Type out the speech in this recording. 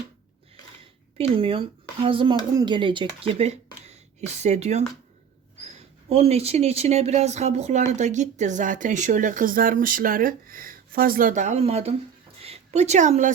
Bilmiyorum. Ağzıma kum gelecek gibi hissediyorum. Onun için içine biraz kabukları da gitti zaten. Şöyle kızarmışları fazla da almadım. Bıçağımla.